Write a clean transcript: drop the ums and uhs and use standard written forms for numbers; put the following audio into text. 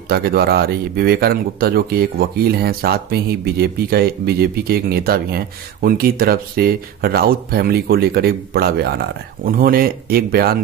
गुप्ता के द्वारा आ रही है। विवेकानंद गुप्ता जो कि एक वकील हैं, साथ में ही बीजेपी के एक नेता भी हैं, उनकी तरफ से राउत फैमिली को लेकर एक बड़ा बयान आ रहा है। उन्होंने एक बयान